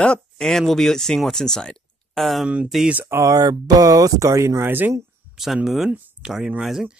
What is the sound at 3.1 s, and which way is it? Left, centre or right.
Speech, right.